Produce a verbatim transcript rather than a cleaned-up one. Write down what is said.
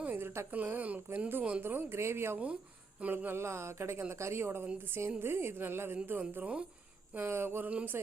இது டக்குன்னு நம்மளுக்கு வெந்தும் வந்துடும், கிரேவியாகவும் நம்மளுக்கு நல்லா கிடைக்கும். அந்த கறியோட வந்து சேர்ந்து இது நல்லா வெந்து வந்துடும். ஒரு நிமிஷம்.